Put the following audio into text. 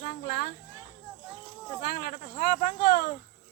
জাংলা, তো জাংলাটা তো হ ভাঙ্গো।